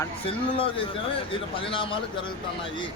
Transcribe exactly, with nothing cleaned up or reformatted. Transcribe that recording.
సెల్లులో చేసిన ఇది పరిణామాలు జరుగుతున్నాయి.